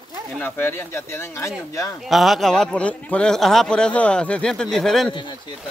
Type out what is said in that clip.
En las ferias ya tienen años ya. Ajá, cabal, por eso se sienten diferentes.